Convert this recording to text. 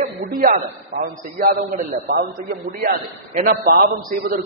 முடியாத, பாவம் செய்யாதவங்க இல்ல, பாவம் செய்ய முடியாது. ஏன்னா பாவம் செய்வதற்கு